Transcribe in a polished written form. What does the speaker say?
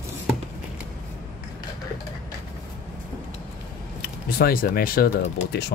This one is a measure the voltage.